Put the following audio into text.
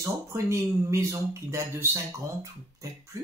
Prenez une maison qui date de 50 ou peut-être plus.